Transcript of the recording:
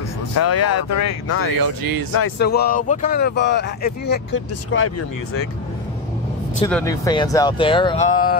Hell yeah, three. Nice. Three OGs. Nice. So, what kind of, if you could describe your music to the new fans out there,